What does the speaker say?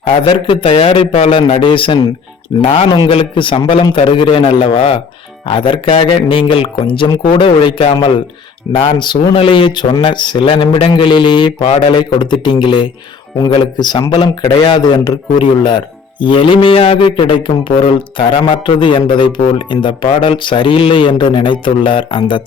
அதற்கு தயாரிப்பாளர் நடேசன், நான் உங்களுக்கு சம்பளம் தருகிறேன் அல்லவா, அதற்காக நீங்கள் கொஞ்சம் கூட உழைக்காமல் நான் சூழ்நிலையை சொன்ன சில நிமிடங்களிலேயே பாடலை கொடுத்துட்டீங்களே, உங்களுக்கு சம்பளம் கிடையாது என்று கூறியுள்ளார். எளிமையாக கிடைக்கும் பொருள் தரமற்றது என்பதை போல் இந்த பாடல் சரியில்லை என்று நினைத்துள்ளார் அந்த.